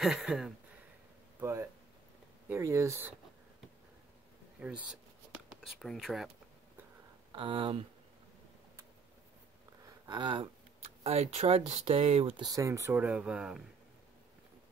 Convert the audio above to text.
But here he is. Here's Springtrap. I tried to stay with the same sort of